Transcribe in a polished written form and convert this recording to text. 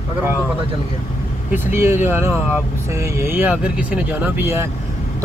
अगर उनको पता चल गया। इसलिए जो है ना आपसे यही है, अगर किसी ने जाना भी है।